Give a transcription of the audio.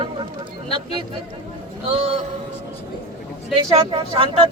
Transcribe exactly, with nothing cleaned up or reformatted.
नक्कीच अ, देशात शांतता.